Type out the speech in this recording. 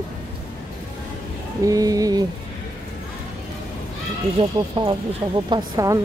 E já vou passar.